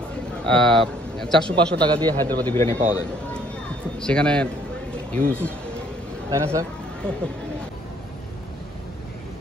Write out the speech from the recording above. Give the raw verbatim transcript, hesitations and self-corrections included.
চারশো পাঁচশো টাকা দিয়ে হায়দ্রাবাদি বিরিয়ানি পাওয়া যায়, সেখানে হিউজ, তাই না স্যার?